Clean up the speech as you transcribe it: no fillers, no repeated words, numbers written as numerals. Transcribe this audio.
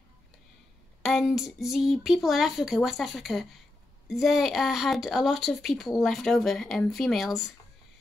And the people in Africa, West Africa, they had a lot of people left over, females.